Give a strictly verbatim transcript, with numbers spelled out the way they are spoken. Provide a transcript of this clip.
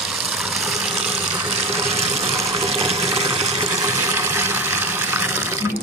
(no speech)